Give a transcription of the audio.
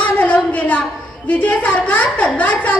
हलवून गेला. विजेसारखा तलवार.